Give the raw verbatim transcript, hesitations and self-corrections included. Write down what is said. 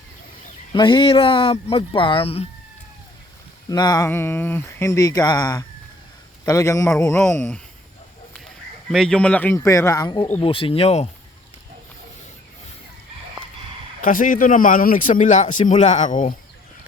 Mahirap mag-farm nang hindi ka talagang marunong. Medyo malaking pera ang uubusin nyo. Kasi ito naman, nung nagsimula simula ako,